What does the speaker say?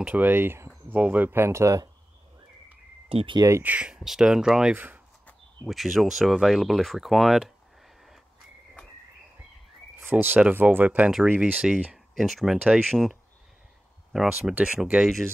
To a Volvo Penta DPH Sterndrive, which is also available if required. Full set of Volvo Penta EVC instrumentation. There are some additional gauges.